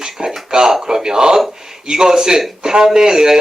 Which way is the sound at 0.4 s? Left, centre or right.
Centre.